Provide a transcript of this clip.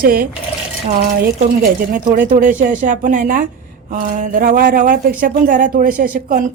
हे करून घ्यायचे, म्हणजे थोडे थोडेसे असे आपण आहे ना रवाळपेक्षा पण जरा थोडेसे असे कण.